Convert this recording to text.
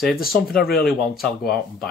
So if there's something I really want, I'll go out and buy.